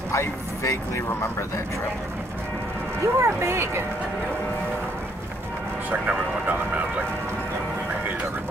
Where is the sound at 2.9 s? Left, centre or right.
Right.